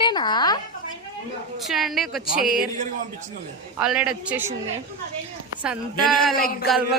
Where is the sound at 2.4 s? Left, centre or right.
Right.